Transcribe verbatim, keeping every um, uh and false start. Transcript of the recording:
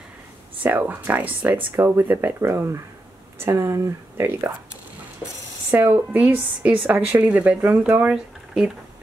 So guys, let's go with the bedroom. Ta-da, there you go. So this is actually the bedroom door. It